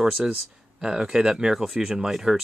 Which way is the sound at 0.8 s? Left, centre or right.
Centre.